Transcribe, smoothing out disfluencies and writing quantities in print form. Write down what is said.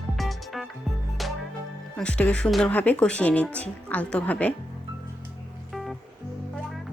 মাংসটাকে সুন্দরভাবে কষিয়ে নিচ্ছি আলতোভাবে।